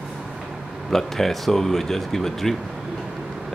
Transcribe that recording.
Blood test, so we will just give a drip.